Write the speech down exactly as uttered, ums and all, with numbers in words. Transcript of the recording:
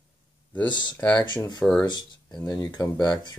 This action first, and then you come back through.